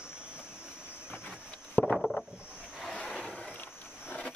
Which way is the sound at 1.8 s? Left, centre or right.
Left.